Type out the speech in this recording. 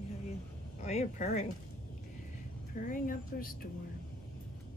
Oh, you're purring. Purring up a storm.